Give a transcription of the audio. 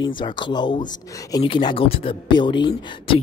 Are closed and you cannot go to the building to.